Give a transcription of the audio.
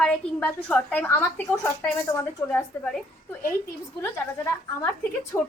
পারে, কিংবা একটু শর্ট টাইম, আমার থেকেও শর্ট টাইমে তোমাদের চলে আসতে পারে। তো এই টিপসগুলো যারা যারা আমার থেকে ছোট।